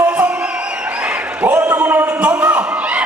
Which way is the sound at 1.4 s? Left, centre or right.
Right.